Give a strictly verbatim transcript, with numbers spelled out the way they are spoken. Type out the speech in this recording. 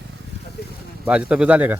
भाजी तब्येत झाली का?